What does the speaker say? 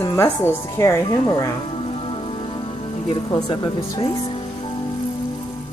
Muscles to carry him around. You get a close-up of his face.